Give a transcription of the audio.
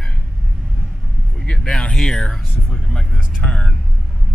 If we get down here, see if we can make this turn.